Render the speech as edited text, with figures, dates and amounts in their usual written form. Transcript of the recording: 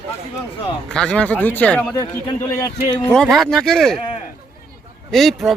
খাসি মাংস ধুচ্ছেন। আমাদের চিকেন চলে যাচ্ছে এই মুহূর্তে। প্রভাত নাকি রে? এই।